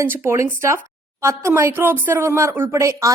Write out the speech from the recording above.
polling staff, 10 micro ഒബ്സർവർമാർ ഉൾപ്പെടെ.